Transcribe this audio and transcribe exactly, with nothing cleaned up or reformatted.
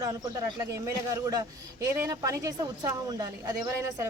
అనుకుంటారు. అట్లాగే ఎమ్మెల్యే గారు కూడా ఏదైనా పని చేస్తే ఉత్సాహం ఉండాలి, అది ఎవరైనా సరే.